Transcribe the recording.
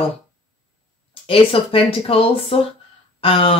Ace of Pentacles.